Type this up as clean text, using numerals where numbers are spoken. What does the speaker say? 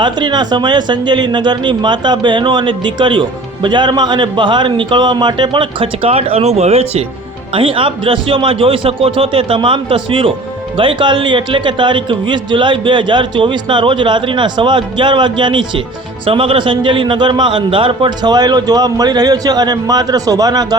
રાત્રિના સમયે સંજેલી નગરની માતા, બહેનો અને દીકરીઓ બજારમાં અને બહાર નીકળવા માટે પણ ખચકાટ અનુભવે છે. અહીં આપ દ્રશ્યોમાં જોઈ શકો છો તે તમામ તસવીરો ગઈકાલની, એટલે કે તારીખ 20 જુલાઈ 2024ના રોજ રાત્રિના 11:15 વાગ્યાની છે. સમગ્ર સંજેલી નગરમાં અંધારપટ છવાયેલો જોવા મળી રહ્યો છે અને માત્ર શોભાના.